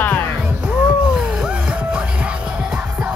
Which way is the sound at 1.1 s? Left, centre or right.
Centre.